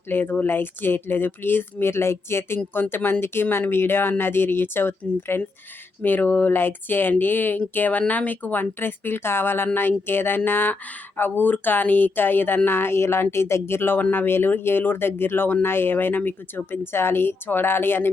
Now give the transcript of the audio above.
లేదు, లైక్ చేయట్లేదు. ప్లీజ్ మీరు లైక్ చేస్తే ఇంకొంతమందికి మన వీడియో అన్నది రీచ్ అవుతుంది ఫ్రెండ్స్. మీరు లైక్ చేయండి. ఇంకేమన్నా మీకు వంట రెసిపీలు కావాలన్నా, ఇంకేదన్నా ఆ ఊరు కానీ, ఇంకా ఏదన్నా ఇలాంటి దగ్గరలో ఉన్న ఏలూరు దగ్గరలో ఉన్న ఏవైనా మీకు చూపించాలి, చూడాలి అని.